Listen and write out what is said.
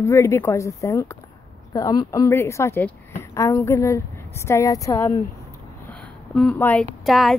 Really big guys, I think. But I'm really excited. I'm gonna stay at my dad.